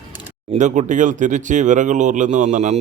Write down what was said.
இந்த குட்டிகள் திருச்சி விரகலூர்லேருந்து வந்த.